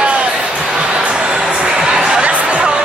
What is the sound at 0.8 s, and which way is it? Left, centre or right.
Music, right.